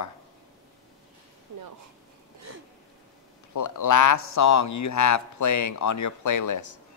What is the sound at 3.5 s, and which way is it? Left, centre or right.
Speech, left.